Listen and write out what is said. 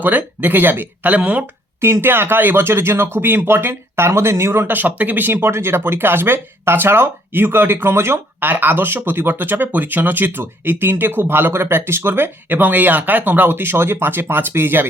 করে দেখে যাবে। তাহলে মোট তিনটে আঁকা এবছরের জন্য খুবই ইম্পর্টেন্ট, তার মধ্যে নিউরনটা সবথেকে বেশি ইম্পর্টেন্ট যেটা পরীক্ষা আসবে। তাছাড়াও ইউক্যারিওটিক ক্রোমোজোম আর আদর্শ প্রতিবর্ত চাপে পরিচ্ছন্ন চিত্র, এই তিনটে খুব ভালো করে প্র্যাকটিস করবে এবং এই আঁকায় তোমরা অতি সহজে 5-এ 5 পেয়ে যাবে।